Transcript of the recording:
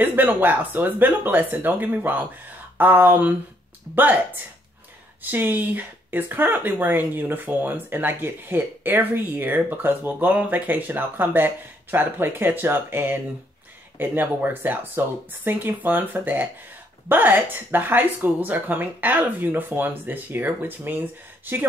It's been a while, so it's been a blessing. Don't get me wrong. But she is currently wearing uniforms, and I get hit every year because we'll go on vacation, I'll come back, try to play catch up, and it never works out. So sinking fund for that. But the high schools are coming out of uniforms this year, which means she can